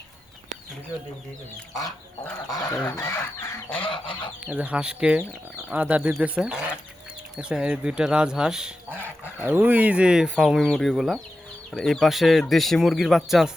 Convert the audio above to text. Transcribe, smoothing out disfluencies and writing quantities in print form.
এই যে হাঁসকে আদার দিতেছে, দেখছেন? এই দুইটা রাজহাঁস আর ওই যে ফাউমি মুরগিগুলা, আর এই পাশে দেশি মুরগির বাচ্চা আছে।